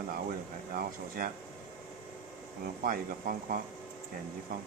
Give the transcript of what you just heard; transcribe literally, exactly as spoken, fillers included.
哪个位置可以。然后首先我们画一个方框，点击方。